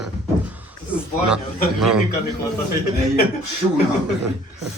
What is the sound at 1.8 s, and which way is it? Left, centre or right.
Speech, centre.